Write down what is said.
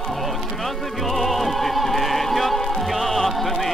Точно звезды светят ясные.